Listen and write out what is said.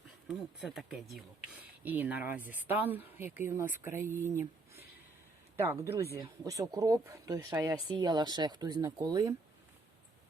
Ну, це таке діло. І наразі стан, який у нас в країні. Так, друзі, ось окроп, той, що я сіяла ще хтось на коли.